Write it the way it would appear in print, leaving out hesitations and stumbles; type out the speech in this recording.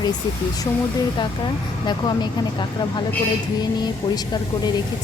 Recipe, সমুদ্রের কাঁকড়া। দেখো আমি এখানে কাঁকড়া ভালো করে ধুয়ে নিয়ে পরিষ্কার করে রেখেছি।